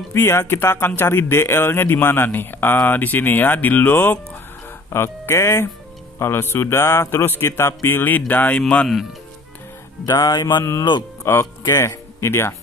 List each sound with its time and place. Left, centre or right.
0.1 s speech: left; by 8.8 s centre
10.1 s music: left
10.8 s speech: left
11.6 s speech: left